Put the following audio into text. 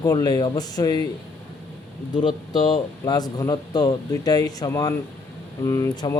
করলে অবশ্যই দূরত্ব প্লাস ঘনত্ব দুইটাই সমান।